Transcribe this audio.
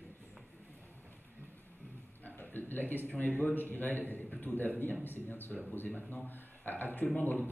La question est bonne, je dirais, elle est plutôt d'avenir, mais c'est bien de se la poser maintenant. Actuellement, dans les